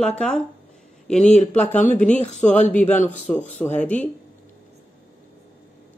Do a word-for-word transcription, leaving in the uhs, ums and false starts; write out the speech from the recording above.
بلاكار، يعني البلاكار مبني، خصو غير البيبان وخصو خصو هادي.